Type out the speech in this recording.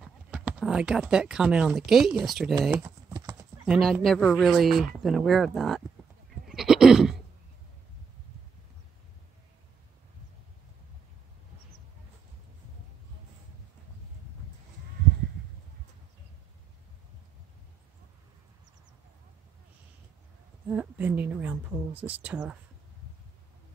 I got that comment on the gate yesterday, and I'd never really been aware of that. That bending around poles is tough.